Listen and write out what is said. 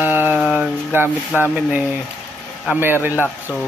Gamit namin eh Amerilock. So